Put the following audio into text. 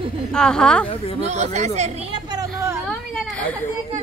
Ajá. No, o sea, se ríe, pero no. No, mira, la cosa tiene.